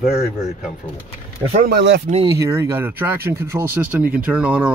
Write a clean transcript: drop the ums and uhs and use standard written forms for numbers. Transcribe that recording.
Very, very comfortable. In front of my left knee here, you got a traction control system you can turn on or